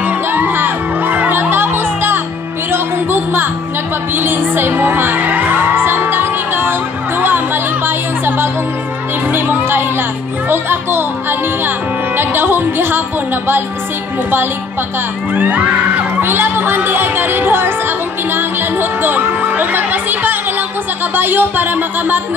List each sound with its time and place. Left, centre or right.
0.0 s music: right
15.3 s music: right
16.2 s music: right
21.1 s speech: right